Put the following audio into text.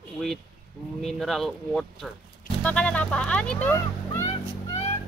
With mineral water. Makanan apaan itu?